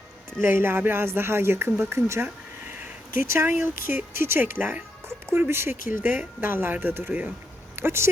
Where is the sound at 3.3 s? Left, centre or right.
Right.